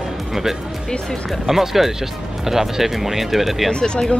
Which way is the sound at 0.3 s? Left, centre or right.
Centre.